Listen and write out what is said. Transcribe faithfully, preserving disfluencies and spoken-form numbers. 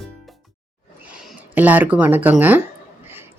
எல்லாருக்கும் வணக்கங்க.